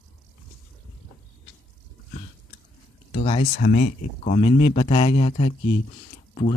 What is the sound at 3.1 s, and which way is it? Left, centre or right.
Speech, centre.